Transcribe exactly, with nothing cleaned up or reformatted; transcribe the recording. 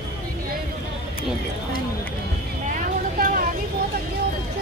ये देखो।